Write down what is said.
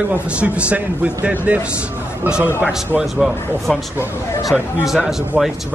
One for supersetting with deadlifts, also with back squat as well, or front squat. So use that as a way to